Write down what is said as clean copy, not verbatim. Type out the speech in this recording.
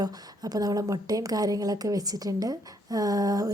അപ്പോൾ നമ്മൾ മുട്ടയും കാര്യങ്ങളൊക്കെ വെച്ചിട്ടുണ്ട്.